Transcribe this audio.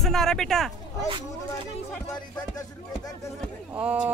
पसंद आ रहा है बेटा? और।